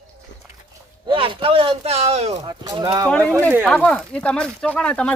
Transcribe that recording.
એ આટલા બધા હંતા આવ્યો. પણ એમ નહીં. હા, એ તમારે ચોકણા તમારે.